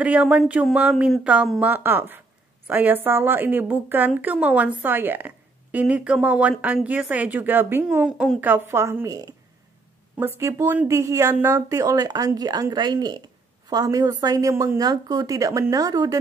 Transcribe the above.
Andriaman cuma minta maaf. Saya salah, ini bukan kemauan saya. Ini kemauan Anggi, saya juga bingung, ungkap Fahmi. Meskipun dikhianati oleh Anggi Anggraini, Fahmi Husaeni mengaku tidak menaruh